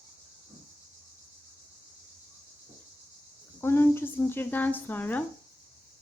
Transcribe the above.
10. zincirden sonra.